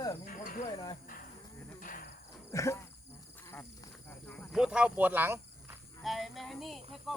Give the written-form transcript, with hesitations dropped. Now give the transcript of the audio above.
มีคนช่วยหน่อย ผู้เฒ่าปวดหลัง ไอ้แม่นี่แค่ก็